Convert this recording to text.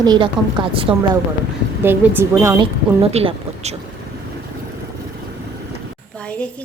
এইরকম কাজ তোমরাও করো, দেখবে জীবনে অনেক উন্নতি লাভ করছো। বাইরে কি।